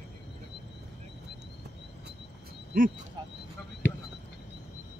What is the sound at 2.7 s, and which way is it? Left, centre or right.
Speech, right.